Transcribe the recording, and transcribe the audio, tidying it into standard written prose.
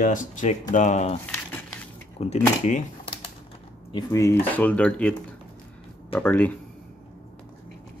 Just check the continuity if we soldered it properly.